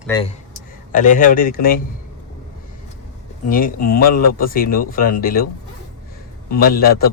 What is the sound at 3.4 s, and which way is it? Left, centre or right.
A man's voice, left.